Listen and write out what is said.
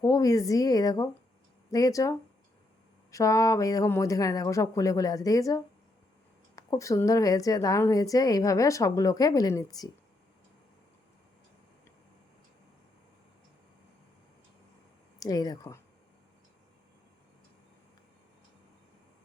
খুব ইজি। এই দেখো, দেখেছ সব, এই দেখো মধ্যেখানে দেখো সব খুলে খুলে আছে, দেখেছো? খুব সুন্দর হয়েছে, দারুণ হয়েছে। এইভাবে সবগুলোকে বেলে নিচ্ছি। এই দেখো।